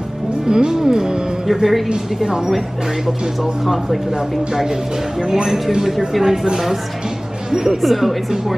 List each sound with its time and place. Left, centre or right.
0.5 s speech: right
1.5 s speech: centre
5.3 s speech: centre
7.8 s speech: centre